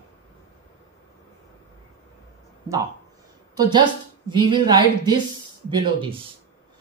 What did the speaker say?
Now, so just we will write this below this.